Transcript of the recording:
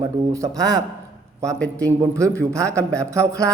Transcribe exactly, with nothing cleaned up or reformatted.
มาดูสภาพความเป็นจริงบนพื้นผิวพระกันแบบคร่าวๆ